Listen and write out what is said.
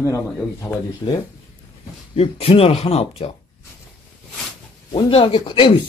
카메라만 여기 잡아주실래요? 이 균열 하나 없죠? 온전하게 그대로 있어요.